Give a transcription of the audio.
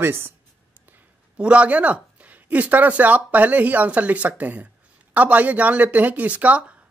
पूरा आ गया ना। इस तरह से आप पहले ही आंसर लिख सकते हैं। अब आइए जान लेते हैं कि इसका